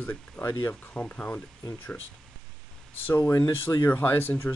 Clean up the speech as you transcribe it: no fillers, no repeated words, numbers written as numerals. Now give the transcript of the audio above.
The idea of compound interest. So initially your highest interest